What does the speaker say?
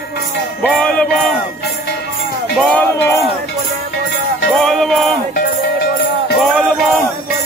बोल बम, बोल बम, बोल बम, बोल बम।